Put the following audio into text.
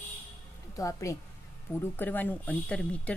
તો આપણે પૂરું કરવાનું અંતર મીટર.